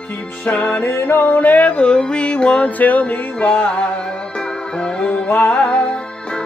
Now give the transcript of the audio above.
Keep shining on everyone. Tell me why, oh why.